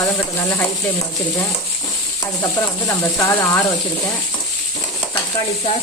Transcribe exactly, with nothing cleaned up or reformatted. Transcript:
வதங்கட்டும், நல்லா ஹை ஃப்ளேமில் வச்சுருக்கேன். அதுக்கப்புறம் வந்து நம்ம சாதம் ஆற வச்சுருக்கேன். தக்காளி சாஸ்.